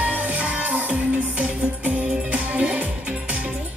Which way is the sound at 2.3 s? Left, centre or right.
Right.